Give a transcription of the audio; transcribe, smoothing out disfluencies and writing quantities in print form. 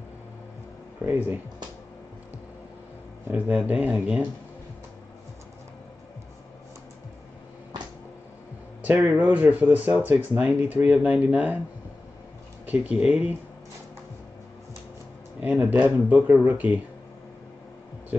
Crazy. There's that Dan again. Terry Rozier for the Celtics, 93 of 99. Kiki 80. And a Devin Booker rookie.